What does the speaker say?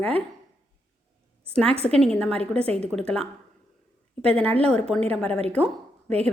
ஸ்நாக்ஸுக்கு நீங்கள் இந்த மாதிரி கூட செய்து கொடுக்கலாம். இப்போ இது நல்ல ஒரு பொன்னிறம் வர வரைக்கும் வேக.